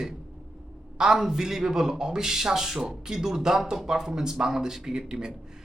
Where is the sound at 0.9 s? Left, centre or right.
Centre.